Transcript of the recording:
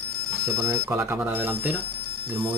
Se pone con la cámara delantera del móvil.